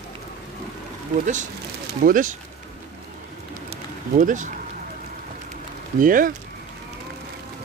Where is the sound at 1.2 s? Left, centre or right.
Right.